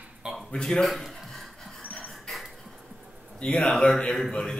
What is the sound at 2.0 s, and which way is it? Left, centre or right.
Music, centre.